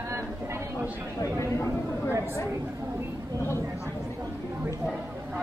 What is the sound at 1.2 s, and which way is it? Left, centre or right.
Speech, left.